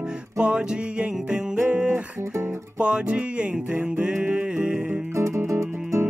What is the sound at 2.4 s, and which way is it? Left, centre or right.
Speech, right.